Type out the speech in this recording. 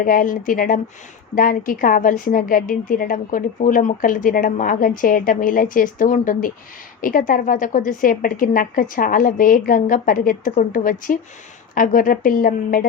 కూరగాయలను తినడం, దానికి కావలసిన గడ్డిని తినడం, కొన్ని పూల మొక్కలు తినడం, ఆగం చేయటం ఇలా చేస్తూ ఉంటుంది. ఇక తర్వాత కొద్దిసేపటికి నక్క చాలా వేగంగా పరిగెత్తుకుంటూ వచ్చి ఆ గొర్రెపిల్ల మెడ.